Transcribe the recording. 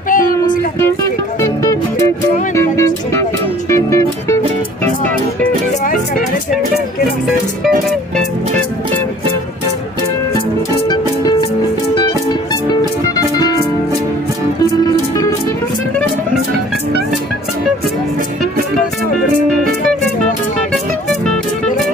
Música que escuchaba en el año 68. Se va a descargar el celular, ¿qué lástima? Yo podría volverme a preguntar, pero ay, de lo